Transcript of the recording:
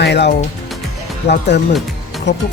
เราเติมหมึกครบทุก